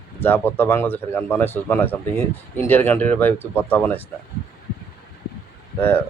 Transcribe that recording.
যা বত্তা বাংলাদেশের গান বানাইছিস বানাইছ, আপনি ইন্ডিয়ার গানটির ভাই তুই বত্তা বানাইস না। তা।